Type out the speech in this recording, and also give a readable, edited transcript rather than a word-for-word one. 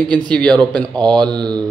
You can see we are open all.